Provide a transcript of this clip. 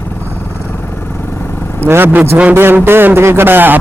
Bridge county అంటే ఎందుకు ఇక్కడ.